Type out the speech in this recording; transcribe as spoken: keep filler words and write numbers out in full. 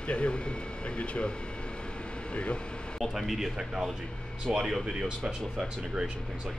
Yeah, here we can, I can get you a, there you go. Multimedia technology, so audio, video, special effects integration, things like